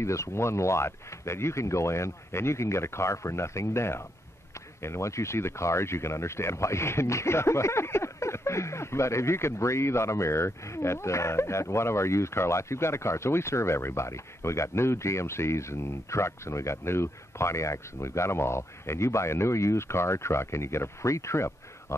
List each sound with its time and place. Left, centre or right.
0.0 s speech: left